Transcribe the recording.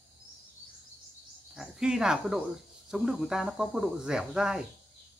Đấy, khi nào cái độ sống lưng của ta nó có cái độ dẻo dai.